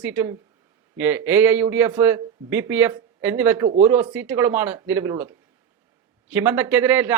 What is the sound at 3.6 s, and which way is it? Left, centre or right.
Speech, right.